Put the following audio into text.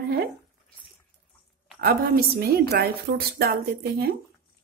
है। अब हम इसमें ड्राई फ्रूट्स डाल देते हैं।